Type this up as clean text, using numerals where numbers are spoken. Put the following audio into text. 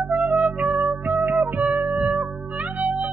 (no speech)